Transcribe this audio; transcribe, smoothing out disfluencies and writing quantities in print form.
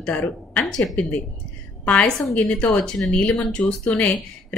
అని చెప్పింది. పాయసం గిన్నెతో వచ్చిన నీలిమను చూస్తూనే.